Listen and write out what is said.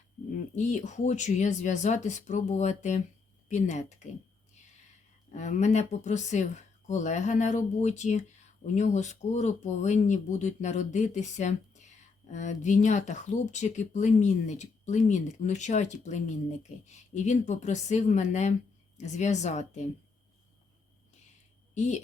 І хочу я зв'язати, спробувати пінетки. Мене попросив колега на роботі, у нього скоро повинні будуть народитися двійнята хлопчики, племінник, внучаті племінники. І він попросив мене зв'язати. І